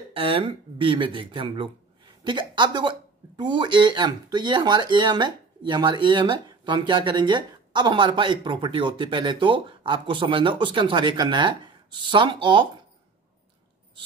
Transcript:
AMB में देखते हैं हम लोग, ठीक है। अब देखो 2AM, तो ये हमारा AM है, ये हमारा AM है, तो हम क्या करेंगे, अब हमारे पास एक प्रॉपर्टी होती है, पहले तो आपको समझना उसके अनुसार ये करना है, सम ऑफ।